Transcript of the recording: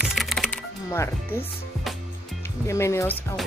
Martes. Bienvenidos a un